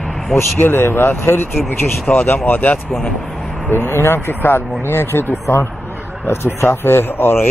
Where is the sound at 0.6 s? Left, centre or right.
Left.